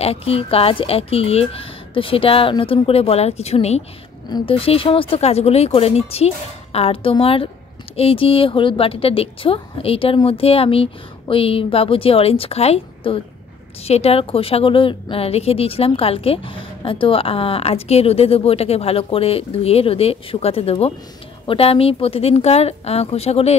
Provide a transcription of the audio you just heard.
একই কাজ, একই ইয়ে, তো সেটা নতুন করে বলার কিছু নেই। তো সেই সমস্ত কাজগুলোই করে নিচ্ছি। আর তোমার এই যে হলুদ বাটিটা দেখছো, এইটার মধ্যে আমি ওই বাবু যে অরেঞ্জ খায়, তো সেটার খোসাগুলো রেখে দিয়েছিলাম কালকে। তো আজকে রোদে দেবো, এটাকে ভালো করে ধুয়ে রোদে শুকাতে দেবো। ওটা আমি প্রতিদিনকার খোসাগুলো।